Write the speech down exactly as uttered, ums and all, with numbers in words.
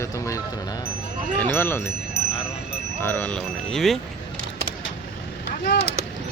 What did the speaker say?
తొంభై చెప్తున్నాడా? ఎన్ని వన్లో ఉంది? ఆరు వన్లో ఉన్నాయి. ఇవి?